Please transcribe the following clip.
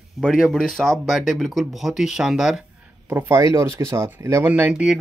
बढ़िया बढ़िया साफ बैट है, बिल्कुल बहुत ही शानदार प्रोफाइल और उसके साथ 1198।